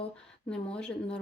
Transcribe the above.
Не може.